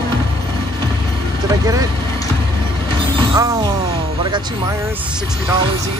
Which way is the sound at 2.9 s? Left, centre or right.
Centre.